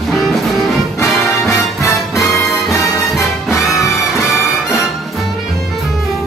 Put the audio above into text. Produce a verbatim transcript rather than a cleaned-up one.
(no speech)